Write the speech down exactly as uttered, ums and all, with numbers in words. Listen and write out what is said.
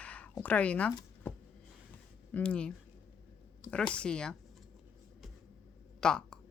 Україна? Ні. Росія? Так.